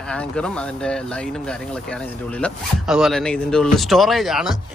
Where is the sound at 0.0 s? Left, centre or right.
Centre.